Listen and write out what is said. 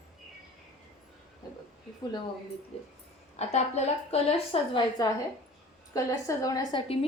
हे बघ, ही फुलं वाहून घेतली. आता आपल्याला कलश सजवायचा आहे. कलश सजवण्यासाठी मी